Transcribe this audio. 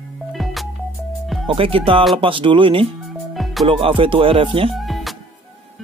Oke, kita lepas dulu ini blok AV2RF nya.